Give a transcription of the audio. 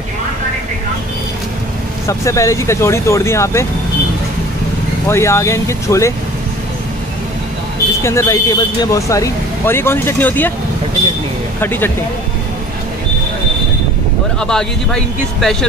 सबसे पहले जी कचौड़ी तोड़ दी यहाँ पे, और ये आ गए इनके छोले जिसके अंदर वेजिटेबल्स भी हैं बहुत सारी। और ये कौन सी चटनी होती है? खट्टी चटनी है। खट्टी चटनी। और अब आ गई जी भाई इनकी स्पेशल।